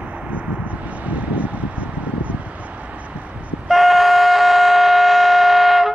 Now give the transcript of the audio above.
(no speech)